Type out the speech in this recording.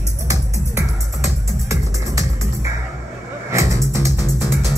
(no speech)